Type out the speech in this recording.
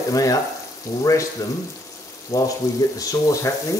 Them out, we'll rest them whilst we get the sauce happening.